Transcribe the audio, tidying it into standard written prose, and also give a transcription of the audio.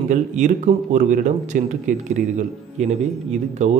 நீங்கள் இருக்கும் ஒருவரிடம் சென்று கேட்கிறீர்கள். எனவே இது.